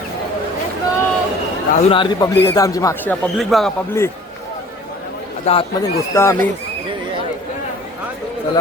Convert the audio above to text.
अजून अर्धी पब्लिक येते आमची मागच्या. पब्लिक बघा, पब्लिक. आता आतमध्ये घुसता आम्ही. चला.